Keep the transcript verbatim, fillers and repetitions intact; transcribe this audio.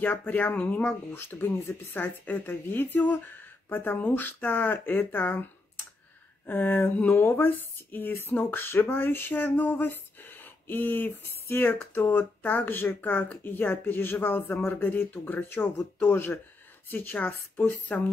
Я прям не могу, чтобы не записать это видео, потому что это э, новость и сногсшибающая новость. И все, кто так же, как и я, переживал за Маргариту Грачеву, тоже сейчас пусть со мной.